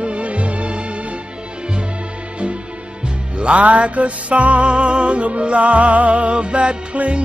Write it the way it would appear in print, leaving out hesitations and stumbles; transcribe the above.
Like a song of love that clings.